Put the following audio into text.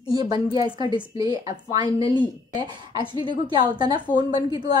ये बन गया इसका display finally. Actually देखो क्या होता है ना, फ़ोन बन के तो।